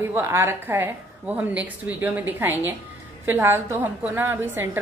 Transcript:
वो आ रखा है, वो हम नेक्स्ट वीडियो में दिखाएंगे। फिलहाल तो हमको ना अभी सेंटर।